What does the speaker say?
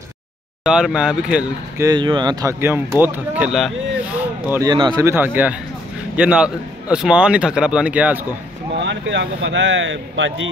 यार मैं भी खेल के जो है थक गया हूँ, बहुत खेला है। और ये नासिर भी थक गया है, ये ना उस्मान नहीं थक रहा, पता नहीं क्या है इसको। उस्मान फिर आपको पता है बाजी।